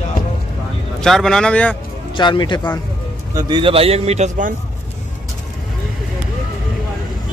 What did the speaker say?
चार बनाना भैया, चार मीठे पान। दीजिए भाई एक मीठा पान।